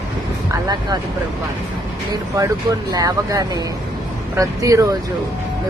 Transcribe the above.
అలా కాదు ప్రభువా, నేను పడుకొని లేవగానే ప్రతిరోజు.